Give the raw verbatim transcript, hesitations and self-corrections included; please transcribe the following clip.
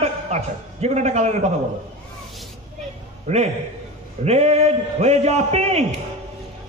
আচ্ছা, যে কোনো একটা কালারের কথা বলো। রেড, রেড হয়ে যা পিঙ্ক।